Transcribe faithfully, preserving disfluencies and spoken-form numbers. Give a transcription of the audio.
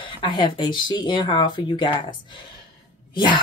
I have a Shein haul for you guys. Yeah.